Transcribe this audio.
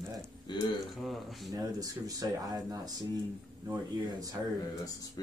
That. Yeah. You know, the scriptures say, "I have not seen, nor ear has heard." Hey, that's the spirit.